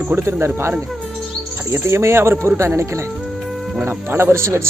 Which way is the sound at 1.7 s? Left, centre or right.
Right.